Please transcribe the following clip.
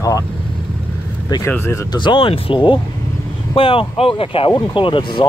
Hot because there's a design flaw. Well, oh, okay, I wouldn't call it a design.